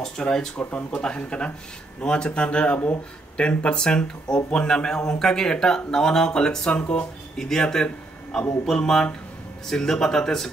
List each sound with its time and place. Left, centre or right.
0.0 s speech: centre
0.7 s speech: left
1.0 s speech: left